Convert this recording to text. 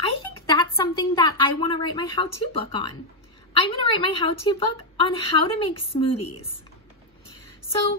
I think that's something that I want to write my how-to book on. I'm going to write my how-to book on how to make smoothies. So